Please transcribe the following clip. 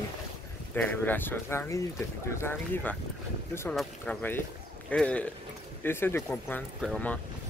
Des révélations arrivent, des vidéos arrivent. Nous sommes là pour travailler. Et essayez de comprendre clairement.